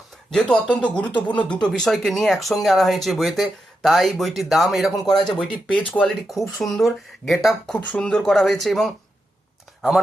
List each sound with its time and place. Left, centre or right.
0.3 s speech: centre
1.6 s speech: centre
5.7 s speech: left
6.1 s speech: centre
7.7 s speech: centre